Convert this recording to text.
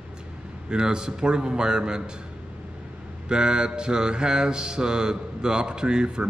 In a supportive environment that has the opportunity for